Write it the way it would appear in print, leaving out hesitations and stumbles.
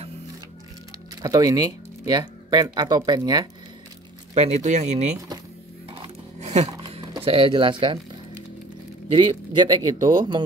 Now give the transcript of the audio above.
Atau ini ya, pen atau pennya. Pen itu yang ini. Saya jelaskan. Jadi ZX itu